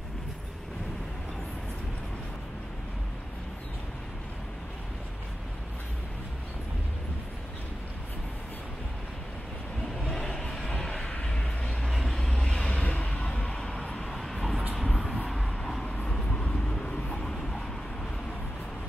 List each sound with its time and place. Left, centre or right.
10.0 s vehicle: centre
10.4 s a sound: left
10.8 s vehicle: centre
11.9 s vehicle: centre
12.3 s vehicle: centre
12.8 s a sound: left
13.8 s vehicle: left
14.1 s vehicle: centre
15.8 s vehicle: left